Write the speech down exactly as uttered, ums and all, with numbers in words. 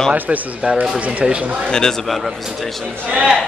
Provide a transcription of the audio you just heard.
MySpace is a bad representation. It is a bad representation.